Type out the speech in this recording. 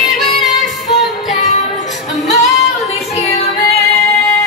When I fall down, I'm only human.